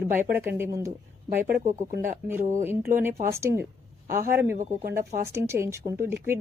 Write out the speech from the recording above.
భయపడకండి. ముందు భయపడకోకుండా మీరు ఇంట్లోనే ఫాస్టింగ్, ఆహారం ఇవ్వకోకుండా ఫాస్టింగ్ చేయించుకుంటూ లిక్విడ్.